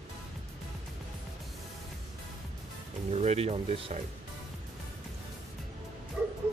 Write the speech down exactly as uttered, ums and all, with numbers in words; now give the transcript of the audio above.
And you're ready on this side.